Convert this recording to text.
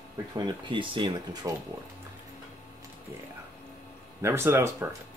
between the PC and the control board. Yeah. Never said I was perfect.